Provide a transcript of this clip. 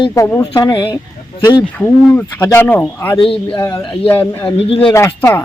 এই কবরস্থানে সেই ফুল সাজানো আর এই মিডিলের রাস্তা।